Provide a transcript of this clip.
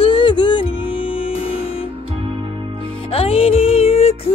ぐに会いに行く。